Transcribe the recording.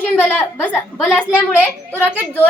बल असल्यामुळे तो रॉकेट जोरात.